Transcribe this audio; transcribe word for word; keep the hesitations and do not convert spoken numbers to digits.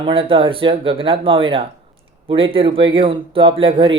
ब्राह्मणाचा हर्ष गगनात मावेना. पुढे ते रुपये घेऊन तो आपल्या घरी.